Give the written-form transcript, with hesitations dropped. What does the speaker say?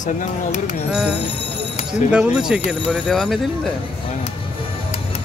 Senden onu alırım yani. He. Şimdi davulu çekelim, böyle devam edelim de. Aynen.